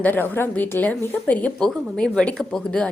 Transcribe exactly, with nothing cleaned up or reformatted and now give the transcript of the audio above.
அந்த ரகுராம் வீட்டுல மிகப்பெரிய பூகம்பமே வெடிக்க போகுது.